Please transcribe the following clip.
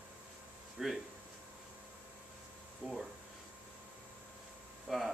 3, 4, 5.